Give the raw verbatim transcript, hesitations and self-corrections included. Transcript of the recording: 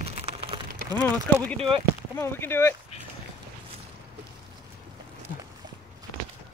Come on, let's go. We can do it. Come on, we can do it.